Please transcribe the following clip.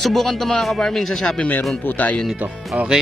Subukan to mga ka-farming sa Shopee, meron po tayo nito. Okay.